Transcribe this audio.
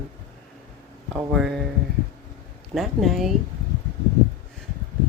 Our nanay.